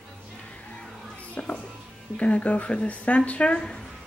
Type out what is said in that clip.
So I'm gonna go for the center.